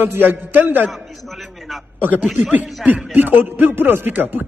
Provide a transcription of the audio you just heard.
You are telling that. He's calling me now. Okay, pick, pick, pick, pick, pick, put on speaker. Put.